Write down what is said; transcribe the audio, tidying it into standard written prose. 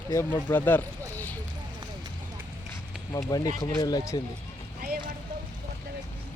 ఏ మా బ్రదర్, మా బండి కొమురవెల్లి వచ్చింది.